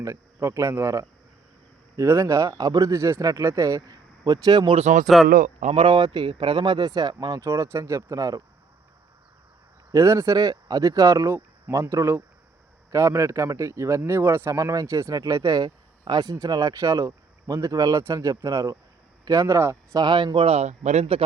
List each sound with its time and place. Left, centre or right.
0.0 s a man's voice: right
2.5 s speech: right
5.0 s speech: centre
5.8 s speech: right
7.3 s speech: right
9.9 s speech: right
14.5 s speech: right
19.9 s speech: right